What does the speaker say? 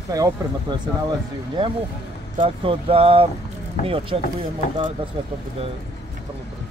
Je oprema koja se nalazi u njemu, tako da mi očekujemo da sve to bude vrlo brzo.